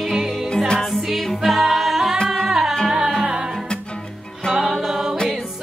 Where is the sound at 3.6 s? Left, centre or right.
Left.